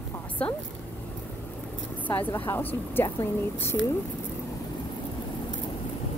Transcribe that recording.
Awesome. Size of a house, you definitely need two.